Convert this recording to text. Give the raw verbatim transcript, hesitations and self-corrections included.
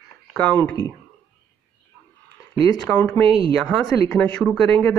Count की। Least count में यहाँ से लिखना शुरू करेंगे।